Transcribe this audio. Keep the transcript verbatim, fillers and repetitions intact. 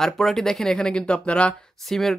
আর প্রোডাক্টটি দেখেন, এখানে কিন্তু আপনারা সিমের।